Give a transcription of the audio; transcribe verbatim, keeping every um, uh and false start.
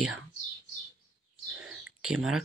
كيما.